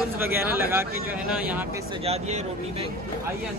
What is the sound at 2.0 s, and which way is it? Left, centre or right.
Speech, right.